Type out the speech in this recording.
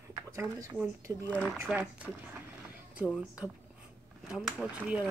Thomas went to the other track to Thomas went to the other.